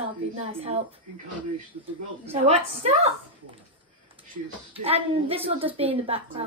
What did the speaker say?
That'll be nice help. So let's start! And this will just be in the background.